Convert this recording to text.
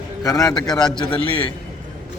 ಕರ್ನಾಟಕ ರಾಜ್ಯದಲ್ಲಿ.